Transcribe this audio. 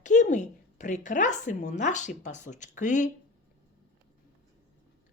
Якими прикрасимо наші пасочки.